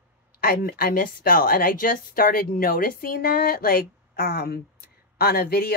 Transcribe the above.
I misspell. And I just started noticing that, like, on a video.